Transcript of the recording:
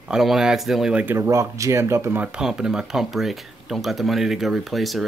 I don't want to accidentally like get a rock jammed up in my pump and in my pump break. Don't got the money to go replace it.